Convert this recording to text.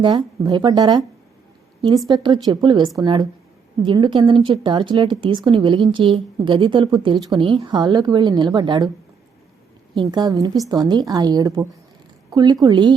భయపడ్డారా? Inspector చెప్పులు వేసుకున్నాడు. దిండు కింద నుంచి టార్చ్ లైట్ తీసుకుని వెలిగించి గది తలుపు తెరుచుకుని హాల్లోకి వెళ్లి నిలబడ్డాడు. ఇంకా వినిపిస్తోంది ఆ ఏడుపు. కుళ్ళి కుళ్ళి.